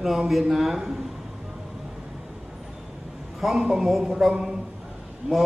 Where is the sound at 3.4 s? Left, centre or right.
Centre.